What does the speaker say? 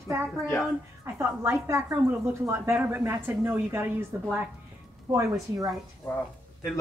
Background. Yeah. I thought light background would have looked a lot better, but Matt said, no, you got to use the black. Boy, was he right. Wow.